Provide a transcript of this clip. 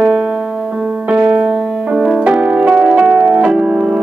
(no speech)